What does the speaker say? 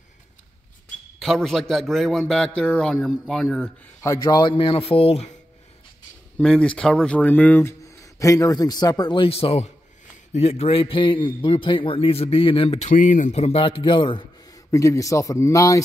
Covers like that gray one back there on your hydraulic manifold. Many of these covers were removed. Paint everything separately, so you get gray paint and blue paint where it needs to be and in between, and put them back together. We give yourself a nice